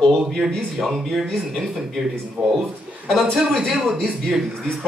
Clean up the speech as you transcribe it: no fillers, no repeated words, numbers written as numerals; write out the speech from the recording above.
Old beardies, young beardies, and infant beardies involved. And until we deal with these beardies, these